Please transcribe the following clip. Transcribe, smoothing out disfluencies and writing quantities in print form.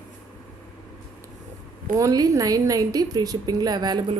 Only 990 free షిప్పింగ్లో available.